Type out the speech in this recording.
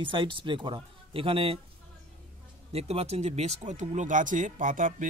Fungicide spray করা। এখানে দেখতে পাচ্ছেন যে বেশ কতগুলো গাছে পাতা।